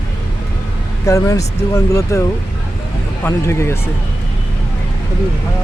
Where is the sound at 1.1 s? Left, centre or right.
Centre.